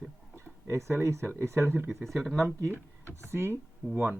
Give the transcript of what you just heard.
এই সেল, এই সেলটা সিলেক্ট করছি। এই সেলটার নাম কি? C1।